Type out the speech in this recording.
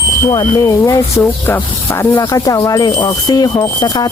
งวดนี้ยายสุกกับฝันว่าเขาเจ้าว่าเลขออก46นะคะ